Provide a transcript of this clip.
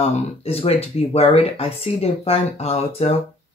Is going to be worried. I see they find out.